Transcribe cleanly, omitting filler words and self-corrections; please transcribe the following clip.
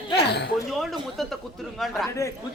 கொஞ்சோண்டு முத்தத்தை குத்துருங்கன்றா.